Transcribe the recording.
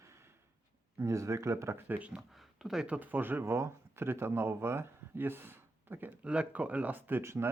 Niezwykle praktyczna. Tutaj to tworzywo trytanowe jest takie lekko elastyczne.